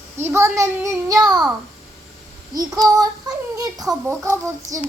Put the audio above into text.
이번에는요, 이거 한 개 더 먹어보지.